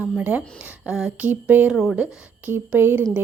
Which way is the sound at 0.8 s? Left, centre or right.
Centre.